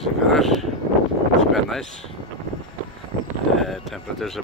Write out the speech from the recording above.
It's quite nice. Temperatures.